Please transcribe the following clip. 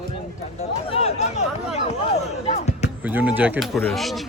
ওই জন্য জ্যাকেট পরে আসছি।